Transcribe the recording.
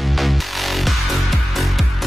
(no speech)